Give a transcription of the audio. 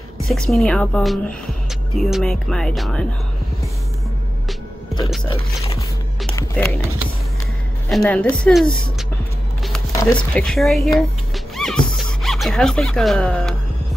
Six mini album, You Make My Dawn. That's what it says. Very nice. And then this is this picture right here. It has like a